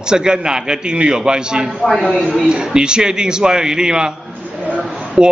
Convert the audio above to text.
这跟哪个定律有关系？万有引力。你确定是万有引力吗？我。